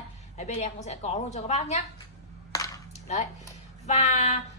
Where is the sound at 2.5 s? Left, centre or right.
Centre.